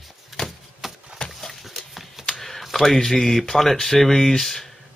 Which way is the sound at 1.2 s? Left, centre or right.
Left.